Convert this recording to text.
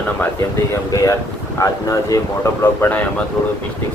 માધ્યમથી, કેમ કે યાર આજના જે મોટો બ્લોગ બનાવે એમાં થોડું મિસ્ટેક.